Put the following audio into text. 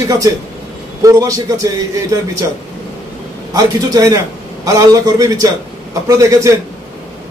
কাছে, পৌরবাসীর কাছে এটার বিচার, আর কিছু চাই না। আর আল্লাহ করবে বিচার। আপনারা দেখেছেন।